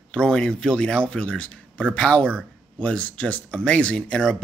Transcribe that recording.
throwing and fielding outfielders, but her power was just amazing, and her